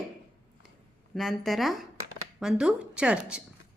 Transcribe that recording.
ನಂತರ ಒಂದು ಚರ್ಚ್.